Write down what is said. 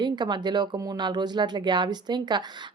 ఇంకా మధ్యలో ఒక 3, 4 రోజులు అట్లా గ్యాప్ ఇస్తే ఇంకా.